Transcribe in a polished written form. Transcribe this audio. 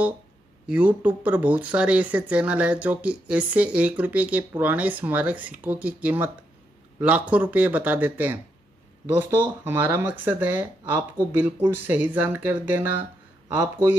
YouTube पर बहुत सारे ऐसे चैनल हैं जो कि ऐसे 1 रुपये के पुराने स्मारक सिक्कों की कीमत लाखों रुपये बता देते हैं। दोस्तों, हमारा मकसद है आपको बिल्कुल सही जानकारी देना, आपको।